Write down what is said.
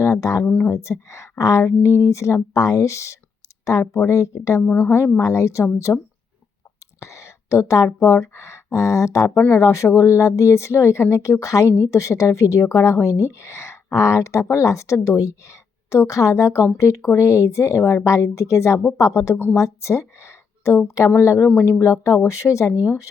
দারুণ হয়েছে। আর নিয়ে নিয়েছিলাম পায়েস, তারপরে এটা মনে হয় মালাই চমচম। তো তারপর না রসগোল্লা দিয়েছিল, ওইখানে কেউ খায়নি, তো সেটার ভিডিও করা হয়নি। আর তারপর লাস্টে দই। তো খাওয়া দাওয়া কমপ্লিট করে এই যে এবার বাড়ির দিকে যাব, পাপা তো ঘুমাচ্ছে। তো কেমন লাগলো মিনি ব্লগটা অবশ্যই জানিও।